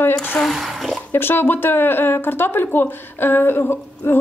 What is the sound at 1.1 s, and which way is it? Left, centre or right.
Speech, left.